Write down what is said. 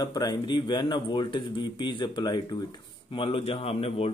Primary when a voltage VP is applied to it. मान लो जहां हमने।